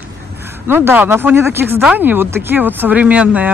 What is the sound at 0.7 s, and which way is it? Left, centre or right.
Speech, centre.